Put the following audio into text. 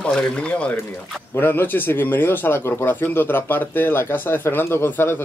Madre mía, madre mía. Buenas noches y bienvenidos a la Corporación de Otra Parte, la casa de Fernando González.